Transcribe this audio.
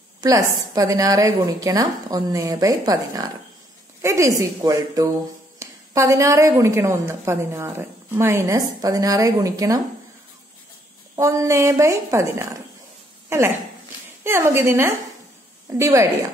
Plus 16 ഗുണിക്കണം 1/16. It is equal to 16 ഗുണിക്കണം 1 16 minus 16 ഗുണിക്കണം 1/16 അല്ലേ? ഇനി നമുക്കിതിനെ ഡിവൈഡ് ചെയ്യാം.